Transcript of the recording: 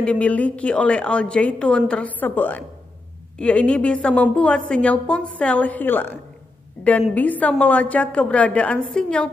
Dimiliki oleh Al Zaitun tersebut, ya ini bisa membuat sinyal ponsel hilang dan bisa melacak keberadaan sinyal.